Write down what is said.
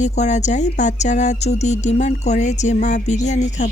করা যায়। বাচ্চারা যদি ডিমান্ড করে যে মা বিরিয়ানি খাবো।